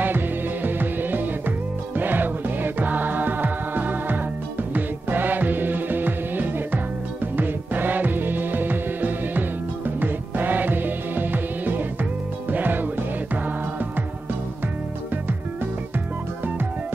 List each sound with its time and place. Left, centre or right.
0.0 s music: right